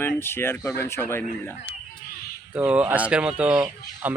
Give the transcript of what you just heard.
Share করবেন সবাই মিল্লা। তো আজকের মতো। আমরা।